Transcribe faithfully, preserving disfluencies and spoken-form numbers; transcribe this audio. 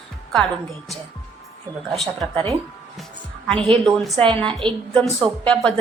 काढून घ्यायचे आहे. हे बघा, अशा प्रकारे. आणि हे लोणचं आहे ना, एकदम सोप्या पद्धतीने.